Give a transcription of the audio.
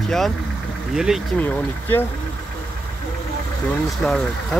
Yili 2012, ko'rinishlari.